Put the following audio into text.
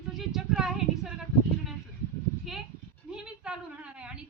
जे चक्र आहे निसर्गाचं फिरण्याचं, हे नेहमीच चालू राहणार आहे आणि.